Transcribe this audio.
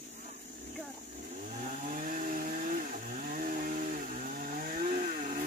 Go.